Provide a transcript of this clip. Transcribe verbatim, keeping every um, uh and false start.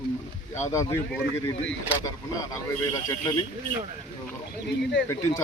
యాదాద్రి భువనగిరి జిల్లా తరఫున నలభై వేల చెట్లని పెట్టించాలి.